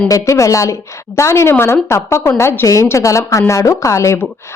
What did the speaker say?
దండెత్తి వెళ్ళాలి. దానిని మనం తప్పకుండా జయించగలం అన్నాడు కాలేబు.